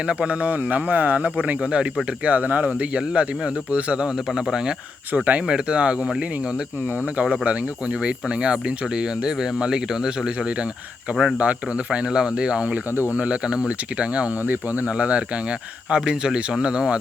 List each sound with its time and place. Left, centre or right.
0.0 s speech: right
5.1 s speech: right
5.5 s speech: centre
14.4 s speech: right
14.8 s speech: right